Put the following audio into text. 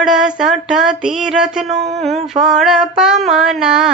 68 તીર્થનું ફળ પામનાર.